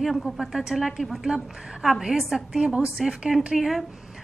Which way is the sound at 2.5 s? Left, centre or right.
Centre.